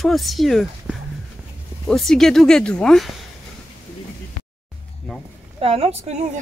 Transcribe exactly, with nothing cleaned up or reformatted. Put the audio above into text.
Aussi, euh, aussi gadou gadou, hein. Non. Bah non, parce que nous on vient.